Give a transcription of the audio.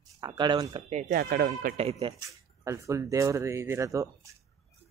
ಆ ಕಡೆ ಒಂದು ಕಟ್ಟೆ ಐತೆ, ಆ ಕಡೆ ಒಂದು ಕಟ್ಟೆ ಐತೆ. ಅಲ್ಲಿ ಫುಲ್ ದೇವ್ರದ್ದು ಇದಿರೋದು.